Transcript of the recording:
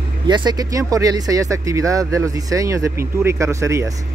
¿Y hace qué tiempo realiza ya esta actividad de los diseños de pintura y carrocerías?